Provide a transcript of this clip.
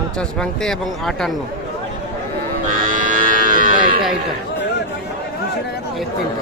50 ভাঙতে এবং 58। এটা এটা এটা এই তিনটা।